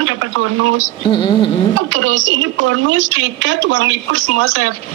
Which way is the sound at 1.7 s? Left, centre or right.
Right.